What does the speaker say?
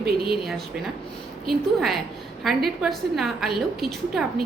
বেরিয়ে নিয়ে আসবে না, কিন্তু হ্যাঁ 100% না আনলেও কিছুটা আপনি।